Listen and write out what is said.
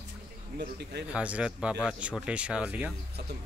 Hazrat Baba Chote Shah Auliya.